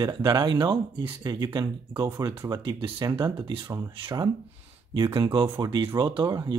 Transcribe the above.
That I know is you can go for the Truvativ Descendant, that is from SRAM. You can go for this rotor.